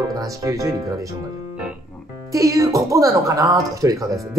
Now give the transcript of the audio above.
6、7、8、9、10にグラデーションがあるじゃん。っていうことなのかなとか一人で考えてた。